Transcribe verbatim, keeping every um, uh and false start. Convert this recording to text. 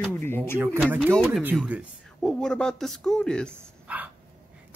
Judy. Well, you're gonna go to Judas. Well, what about the Scooters?